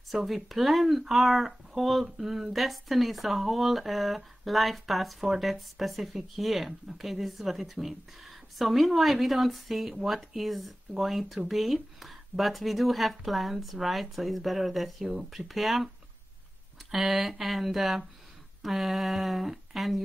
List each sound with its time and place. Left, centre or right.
0.1 s speech: centre
16.9 s speech: centre